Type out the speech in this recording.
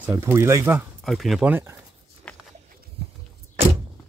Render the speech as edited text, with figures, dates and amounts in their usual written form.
So pull your lever, open your bonnet.